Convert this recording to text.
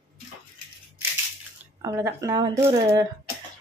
அவ்வளோதான். நான் வந்து ஒரு